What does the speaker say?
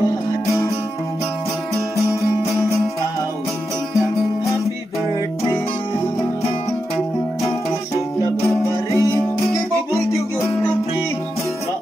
Happy birthday. Kusog na ba pare? Gibukti ko pre.